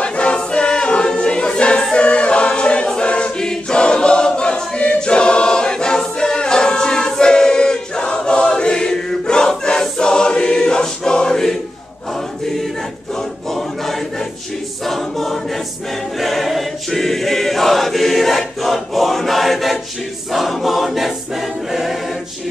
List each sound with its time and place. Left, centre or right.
0.0 s choir: left
13.5 s choir: centre